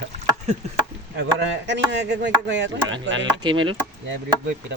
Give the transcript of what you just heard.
Agora kani nga gagmay gagmay ako. Lalaki mga idol. Ya, boy, pila.